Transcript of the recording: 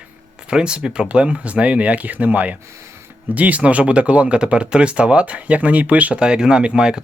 В принципі, проблем з нею ніяких немає. Дійсно, вже буде колонка тепер 300 Вт, як на ній пише, та як динамік має.